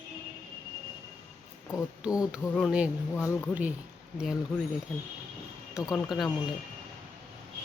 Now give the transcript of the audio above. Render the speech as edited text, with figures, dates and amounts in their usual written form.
কত ধরনের ওয়াল ঘড়ি, দেয়াল ঘড়ি দেখেন তখনকার আমলে।